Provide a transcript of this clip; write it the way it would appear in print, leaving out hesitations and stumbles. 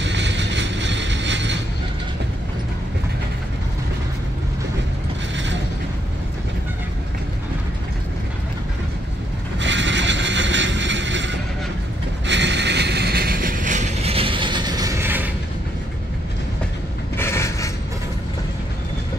(no speech)